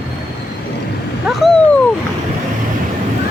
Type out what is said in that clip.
Naku!